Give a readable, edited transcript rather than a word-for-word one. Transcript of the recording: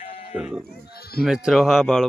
मित्रो, हा बाळो.